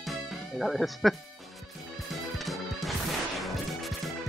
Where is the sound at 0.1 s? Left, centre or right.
Centre.